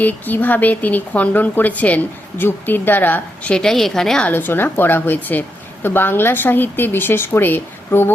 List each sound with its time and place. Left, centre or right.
0.0 s a woman's voice: left
3.5 s a woman's voice: centre
4.3 s a woman's voice: left